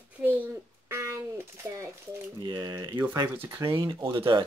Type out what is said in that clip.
Clean and dirty. Yeah. Your favourite to clean or the dirty?